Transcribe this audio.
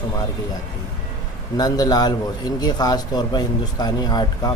शुमार की जाती है। नंदलाल बोस, इनकी ख़ास तौर पर हिंदुस्तानी आर्ट का।